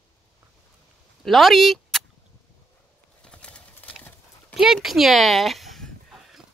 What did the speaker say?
Lori! Pięknie!